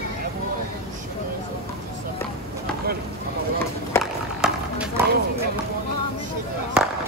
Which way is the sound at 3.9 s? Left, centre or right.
Centre.